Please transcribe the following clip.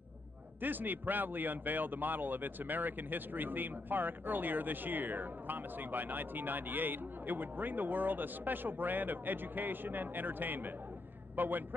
Disney proudly unveiled the model of its American history-themed park earlier this year, promising by 1998 it would bring the world a special brand of education and entertainment. But when